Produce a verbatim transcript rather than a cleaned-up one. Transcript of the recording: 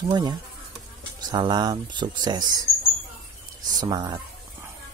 Semuanya. Salam sukses, semangat.